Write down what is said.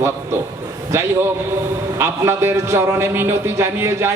ভক্ত। যাই হোক, আপনাদের চরণে মিনতি জানিয়ে যাই।